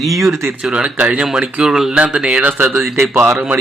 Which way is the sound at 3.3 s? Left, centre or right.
Right.